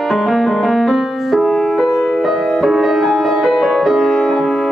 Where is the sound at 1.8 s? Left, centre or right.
Centre.